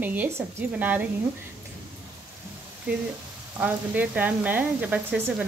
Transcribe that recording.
मैं ये सब्ज़ी बना रही हूँ। फिर अगले टाइम मैं जब अच्छे से बना।